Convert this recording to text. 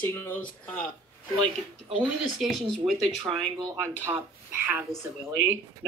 Signals, like only the stations with the triangle on top have this ability.